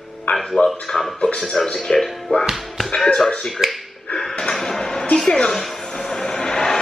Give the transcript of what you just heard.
I've loved comic books since I was a kid. Wow. It's our secret. Cicero.